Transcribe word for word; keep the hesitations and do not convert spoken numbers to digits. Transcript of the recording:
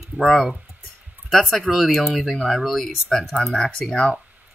Bro. That's like really the only thing that I really spent time maxing out.